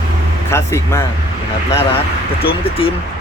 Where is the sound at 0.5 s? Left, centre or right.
Centre.